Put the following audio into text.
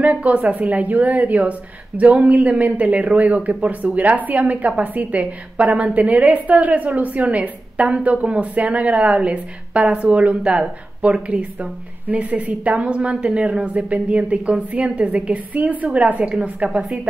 Cosa sin la ayuda de Dios, yo humildemente le ruego que por su gracia me capacite para mantener estas resoluciones tanto como sean agradables para su voluntad, por Cristo. Necesitamos mantenernos dependientes y conscientes de que sin su gracia que nos capacita,